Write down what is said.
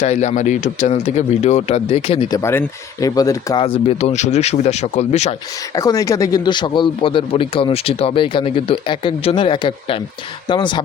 চাইলে আমার YouTube channel থেকে ভিডিওটা দেখে নিতে পারেন। এই পদের কাজ, বেতন, সুযোগ সুবিধা সকল বিষয়। এখন এখানে কিন্তু সকল পদের পরীক্ষা অনুষ্ঠিত হবে। এখানে কিন্তু এক একজনের এক এক টাইম। তেমন।